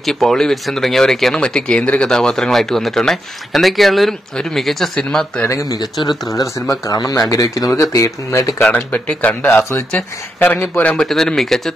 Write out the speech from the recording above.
Poly Wilson തുടങ്ങിയവരൊക്കെയാണ് മറ്റ് കേന്ദ്ര കഥാപാത്രങ്ങളായിട്ട് വന്നിട്ടുണ്ട്. എന്തൊക്കെയാണെങ്കിലും ഒരു മികച്ച സിനിമ അല്ലെങ്കിൽ മികച്ച ഒരു ത്രില്ലർ സിനിമ കാണണമെന്ന് ആഗ്രഹിക്കുന്നവർക്ക് തിയേറ്ററിനായിട്ട് കാണാൻ പറ്റി കണ്ട് ആസ്വദിച്ച് ഇറങ്ങിപ്പോരാൻ പറ്റുന്ന ഒരു മികച്ച